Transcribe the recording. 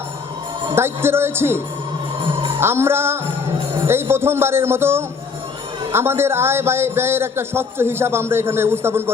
দায়িত্বে রয়েছি, আমরা এই প্রথমবারের মতো আমাদের আয় ব্যয়ের একটা স্বচ্ছ হিসাব আমরা এখানে উপস্থাপন।